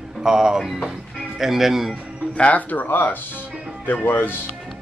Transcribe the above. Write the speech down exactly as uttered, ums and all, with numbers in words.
Um, and then after us, there was.